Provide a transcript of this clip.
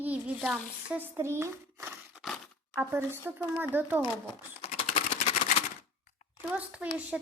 Її віддам сестрі, а переступимо до того боксу. Чувствую, що